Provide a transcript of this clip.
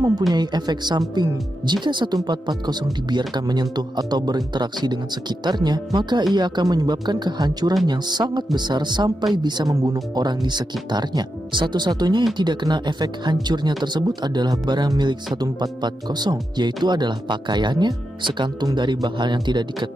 Mempunyai efek samping. Jika 1440 dibiarkan menyentuh atau berinteraksi dengan sekitarnya, maka ia akan menyebabkan kehancuran yang sangat besar sampai bisa membunuh orang di sekitarnya. Satu-satunya yang tidak kena efek hancurnya tersebut adalah barang milik 1440, yaitu adalah pakaiannya, sekantung dari bahan yang tidak diketahui.